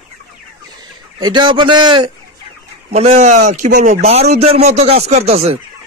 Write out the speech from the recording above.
এটা মানে মানে কি বলবো, বারুদের মতো কাজ করতেছে।